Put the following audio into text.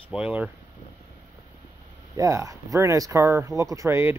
Spoiler. Yeah, very nice car, local trade.